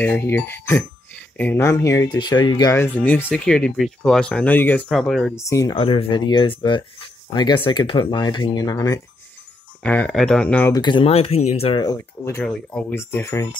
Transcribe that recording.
Here, and I'm here to show you guys the new Security Breach plush. I know you guys probably already seen other videos, but I guess I could put my opinion on it. I don't know, because my opinions are like literally always different.